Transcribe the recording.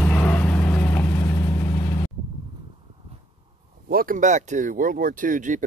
Welcome back to World War II Jeep.